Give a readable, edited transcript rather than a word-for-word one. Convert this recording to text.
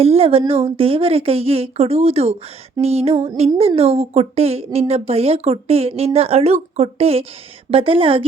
ಎಲ್ಲವನ್ನು ದೇವರ ಕೈಗೆ ಕೊಡುವುದು. ನೀನು ನಿನ್ನ ನೋವು ಕೊಟ್ಟೆ, ನಿನ್ನ ಭಯ ಕೊಟ್ಟೆ, ನಿನ್ನ ಅಳು ಕೊಟ್ಟೆ, ಬದಲಾಗಿ.